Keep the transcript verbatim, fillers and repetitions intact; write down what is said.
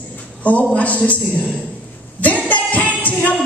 Oh, watch this here. Then they came to him.